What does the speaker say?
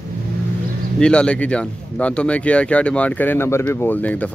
जी लाले की जान, दांतों में क्या क्या डिमांड करें, नंबर भी बोल दें एक दफ़ा।